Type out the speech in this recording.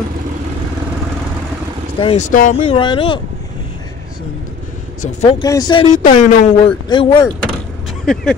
This thing start me right up. So folk can't say these things don't work. They work.